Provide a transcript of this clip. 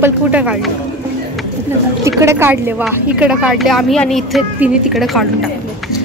पण कुठं काढले? तिकडे काढले. वा, इकडे काढले आम्ही आणि इथे तिने तिकडे काढून टाकले.